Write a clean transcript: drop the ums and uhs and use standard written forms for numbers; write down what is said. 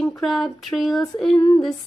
Crab trails in the